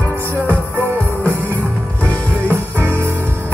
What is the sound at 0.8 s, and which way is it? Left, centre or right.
Music, right.